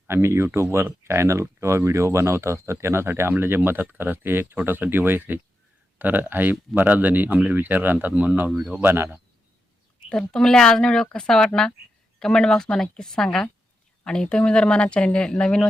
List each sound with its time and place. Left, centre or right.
0.1 s speech: right
10.1 s speech: centre